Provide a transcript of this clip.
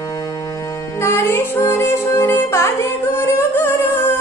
তারে সুরে সুরে বাজে গুরু গুরু।